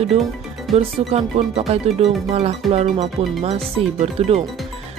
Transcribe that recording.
Tudung, bersukan pun pakai tudung, malah keluar rumah pun masih bertudung.